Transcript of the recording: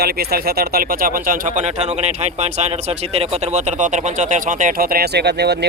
45, 47, 50, 55, 56, 58, 59, 60, 65, 60, 68, 70, 71, 72, 73, 75, 76, 78, 80, 91, 90.